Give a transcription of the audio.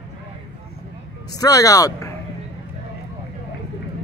Strike out.